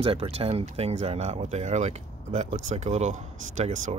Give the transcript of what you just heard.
I pretend things are not what they are. Like that looks like a little stegosaurus.